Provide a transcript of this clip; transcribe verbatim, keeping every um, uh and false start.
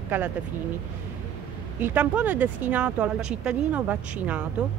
Calatafimi. Il tampone è destinato al cittadino vaccinato.